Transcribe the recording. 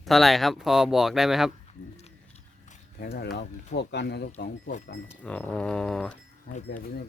เท่าไหร่ครับ พอบอกได้ไหมครับ แค่นั้นเราพวกกันนะทุกสองพวกกัน อ๋อ ให้แต่ที่นี่